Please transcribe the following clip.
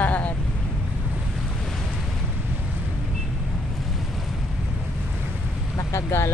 Nakagala.